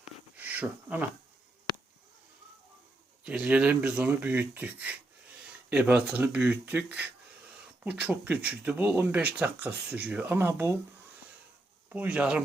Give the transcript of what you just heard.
Şu ama gel gelelim biz onu büyüttük. Ebatını büyüttük. Bu çok küçüktü. Bu 15 dakika sürüyor. Ama bu yarım.